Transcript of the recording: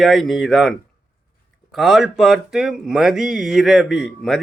நீதான். கால் பார்த்து மதி இரவி.